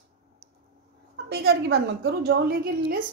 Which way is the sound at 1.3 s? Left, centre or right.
Right.